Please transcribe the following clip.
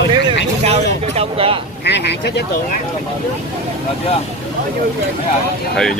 Hai hàng sát vách tường á. Thì.